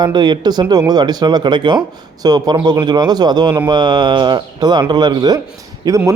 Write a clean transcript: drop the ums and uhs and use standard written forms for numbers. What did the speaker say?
8 send உங்களுக்கு அடிஷ்னலாக கிடைக்கும். ஸோ புறம்போக்குன்னு சொல்லுவாங்க. ஸோ அதுவும் நம்ம தான் அண்டரில் இருக்குது. இது.